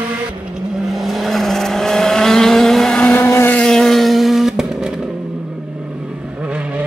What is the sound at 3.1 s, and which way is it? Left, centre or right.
Vehicle, left.